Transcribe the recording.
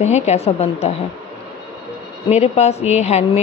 हैं कैसा बनता है। मेरे पास ये हैंडमेड।